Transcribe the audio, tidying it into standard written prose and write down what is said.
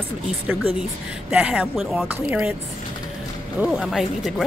Some Easter goodies that have went on clearance. Oh, I might need to grab.